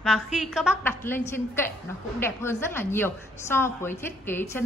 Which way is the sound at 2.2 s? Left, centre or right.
Centre.